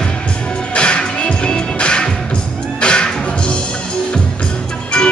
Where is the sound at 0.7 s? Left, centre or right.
Left.